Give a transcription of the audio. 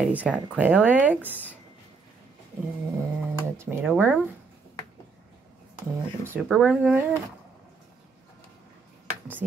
He's got quail eggs and a tomato worm and some superworms in there. See.